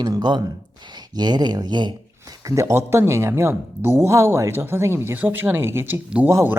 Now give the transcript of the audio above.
건 얘래요, 얘. 근데 어떤 얘냐면 노하우 알죠? 선생님 이제 수업 시간에 얘기했지? 노하우랑.